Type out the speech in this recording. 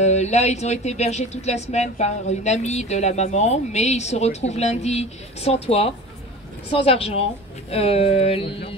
Là, ils ont été hébergés toute la semaine par une amie de la maman, mais ils se retrouvent lundi sans toit, sans argent.